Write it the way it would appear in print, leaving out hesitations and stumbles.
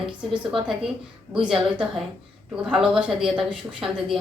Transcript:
কিছু কিছু কথা কি বুঝা লইতে হয়, একটু ভালোবাসা দিয়ে তাকে সুখ শান্তি দিয়ে।